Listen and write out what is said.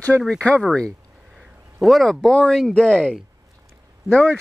And recovery. What a boring day. No.